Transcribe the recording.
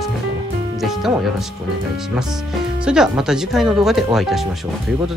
けれども、ぜひともよろしくお願いします。それではまた次回の動画でお会いいたしましょう。ということで。